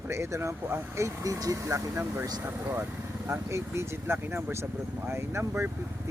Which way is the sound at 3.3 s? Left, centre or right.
Right.